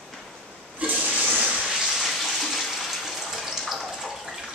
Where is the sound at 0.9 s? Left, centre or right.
Centre.